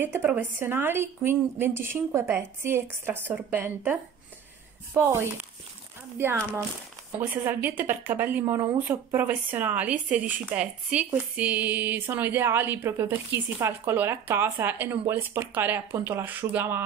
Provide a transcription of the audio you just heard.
Salviette professionali, 25 pezzi, extra assorbente. Poi abbiamo queste salviette per capelli monouso professionali, 16 pezzi. Questi sono ideali proprio per chi si fa il colore a casa e non vuole sporcare appunto l'asciugamano.